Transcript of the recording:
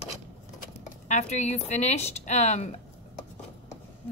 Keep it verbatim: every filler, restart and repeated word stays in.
After you've finished um,